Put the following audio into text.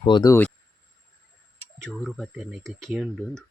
ಪೋದು ಜೋರು ಪಾತೆರ್ನ ಐಕ್ ಕೇಂಡು.